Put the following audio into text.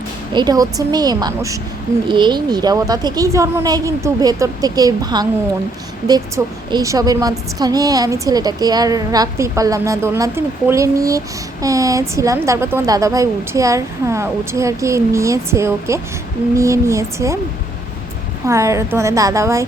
এইটা হচ্ছে মেয়ে মানুষ, এই নীরবতা থেকেই জন্ম নেয় কিন্তু ভেতর থেকে ভাঙন। দেখছো এইসবের মাঝখানে আমি ছেলেটাকে আর রাখতেই পারলাম না, দোলনাতে আমি কোলে নিয়ে ছিলাম। তারপর তোমার দাদাভাই উঠে আর কি নিয়েছে, ওকে নিয়ে নিয়েছে। আর তোমাদের দাদাভাই।